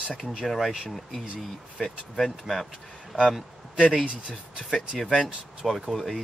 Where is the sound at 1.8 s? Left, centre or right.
Centre.